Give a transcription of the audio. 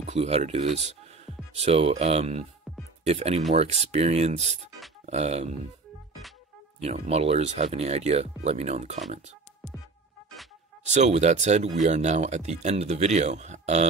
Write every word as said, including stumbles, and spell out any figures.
Clue how to do this. So um, if any more experienced um, you know, modelers have any idea, let me know in the comments. So with that said, we are now at the end of the video. Um,